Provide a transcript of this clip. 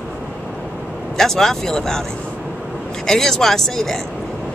That's what I feel about it. And here's why I say that.